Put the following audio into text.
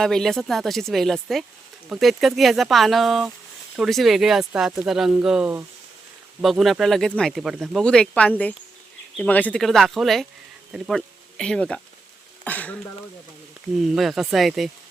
वेली असतात ना, तशीच वेल असते. फक्त इतकंच की ह्याचं पानं थोडीशी वेगळी असतात, त्याचा रंग बघून आपल्याला लगेच माहिती पडतं. बघू दे, एक पान दे. ते मगाशी तिकडे दाखवलं आहे तरी पण हे बघा. बघा कसं आहे ते.